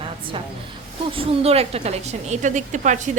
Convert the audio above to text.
আচ্ছা, খুব সুন্দর একটা কালেকশন এটা দেখতে পাচ্ছি।